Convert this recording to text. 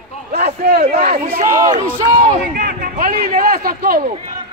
Lasă, lasă! Ușor, ușor! Aline, lasă acolo!